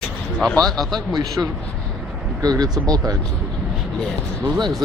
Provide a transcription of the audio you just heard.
А так мы еще, как говорится, болтаемся тут. Нет. Ну, знаешь,